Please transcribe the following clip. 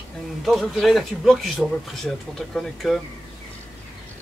En dat is ook de reden dat ik die blokjes erop heb gezet, want dan kan ik.